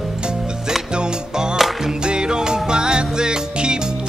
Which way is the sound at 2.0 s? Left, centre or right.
Right.